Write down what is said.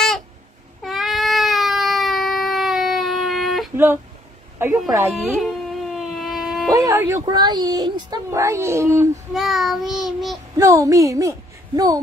Look, are you crying? Why are you crying? Stop crying. No, me, me. No, me, me. No.